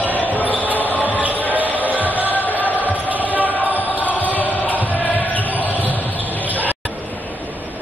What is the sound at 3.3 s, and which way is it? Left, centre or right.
Basketball bounce, right.